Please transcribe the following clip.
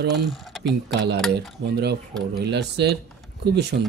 Pink কালারের বন্ধুরা, four হুইলার্সের খুবই সুন্দর।